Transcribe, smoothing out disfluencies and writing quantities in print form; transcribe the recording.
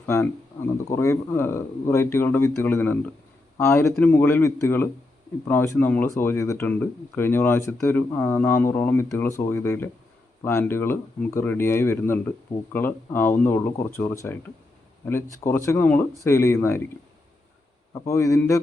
Fan, അങ്ങനത്തെ കുറേ വെറൈറ്റികളുടെ വിത്തുകൾ ഇതിനുണ്ട്. 1000-ന് മുകളിൽ വിത്തുകൾ ഇപ്രാവശ്യം നമ്മൾ സോ ചെയ്തിട്ടുണ്ട്. കഴിഞ്ഞ പ്രാവശ്യത്തെ ഒരു 400ഓളം വിത്തുകൾ സോ ചെയ്തതിൽ പ്ലാന്റുകൾ നമുക്ക് റെഡിയായി വരുന്നുണ്ട്. പൂക്കൾ ആവുന്നേ ഉള്ളൂ കുറച്ച് കുറച്ചായിട്ട്. അതിൽ കുറച്ചൊക്കെ നമ്മൾ സെയിൽ ചെയ്യുന്നതായിരിക്കും. അപ്പോൾ ഇതിന്റെ